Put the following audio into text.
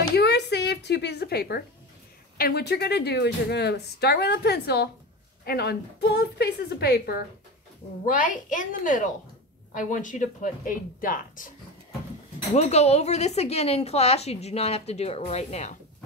You receive two pieces of paper, and what you're going to do is you're going to start with a pencil, and on both pieces of paper, right in the middle, I want you to put a dot. We'll go over this again in class. You do not have to do it right now.